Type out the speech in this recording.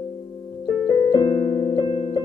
(no speech)